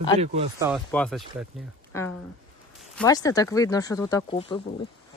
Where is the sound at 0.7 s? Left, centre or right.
Centre.